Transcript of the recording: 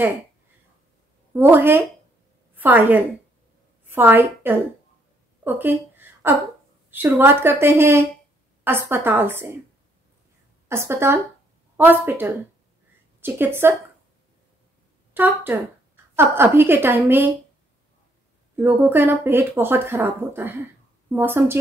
है वो है file, file. Okay, अब शुरुआत करते हैं अस्पताल से। अस्पताल, हॉस्पिटल, चिकित्सक, डॉक्टर। अब अभी के टाइम में लोगों का ना पेट बहुत खराब होता है, मौसम।